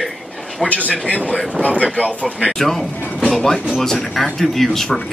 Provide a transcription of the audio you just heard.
Which is an inlet of the Gulf of Mexico. Dome. The light was in active use from